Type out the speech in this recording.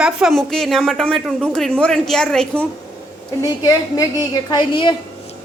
બાફવા મૂકીને આમાં ટમેટું, ડુંગળીને મોરેન તૈયાર રાખ્યું. એટલે કે મેગી કે ખાઈ લઈએ.